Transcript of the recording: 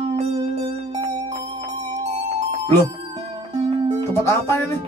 Loh, tempat apa ini?